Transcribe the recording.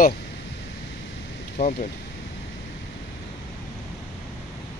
Oh, it's pumping.